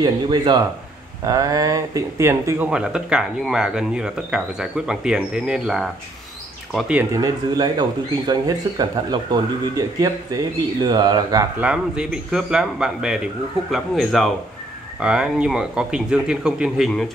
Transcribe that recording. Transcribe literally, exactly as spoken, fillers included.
Tiền như bây giờ. Đấy, tiền tuy không phải là tất cả nhưng mà gần như là tất cả phải giải quyết bằng tiền. Thế nên là có tiền thì nên giữ lấy, đầu tư kinh doanh hết sức cẩn thận, lộc tồn đi với địa kiếp, dễ bị lừa gạt lắm, dễ bị cướp lắm, bạn bè thì vũ khúc lắm, người giàu. Đấy, nhưng mà có kình dương thiên không thiên hình.